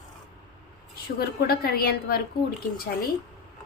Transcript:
Sugar కూడా కరిగేంత వరకు ఉడికించాలి.